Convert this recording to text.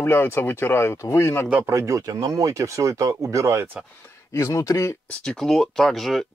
Являются, вытирают. Вы иногда пройдете на мойке, все это убирается. Изнутри стекло также.